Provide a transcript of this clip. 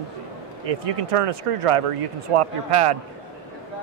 If you can turn a screwdriver, you can swap your pad.